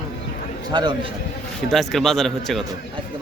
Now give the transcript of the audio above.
19,500। কিন্তু আজকের বাজারে হচ্ছে কত? আজকে।